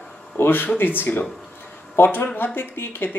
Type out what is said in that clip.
ওষুধই ছিল। পটল ভাতে দিয়ে খেতে।